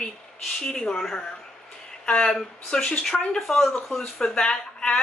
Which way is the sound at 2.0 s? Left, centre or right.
Centre.